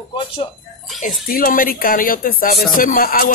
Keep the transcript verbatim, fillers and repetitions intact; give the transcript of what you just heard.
Sancocho estilo americano, ya usted sabe, eso es más agua.